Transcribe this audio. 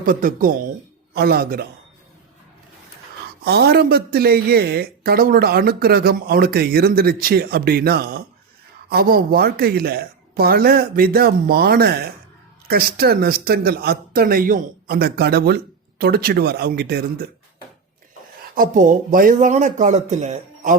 குழப்பத்துக்கும் ஆளாகிறான். ஆரம்பத்திலேயே கடவுளோட அனுக்கிரகம் அவனுக்கு இருந்துடுச்சு அப்படின்னா அவன் வாழ்க்கையில் பல விதமான கஷ்ட நஷ்டங்கள் அத்தனையும் அந்த கடவுள் தொடச்சிடுவார் அவங்ககிட்ட இருந்து. அப்போது வயதான காலத்தில்.